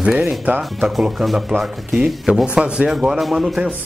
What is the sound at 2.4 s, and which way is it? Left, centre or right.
Speech, right.